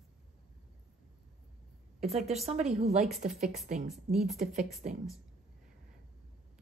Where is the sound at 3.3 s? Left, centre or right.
Centre.